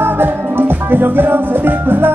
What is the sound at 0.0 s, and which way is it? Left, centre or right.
Music, right.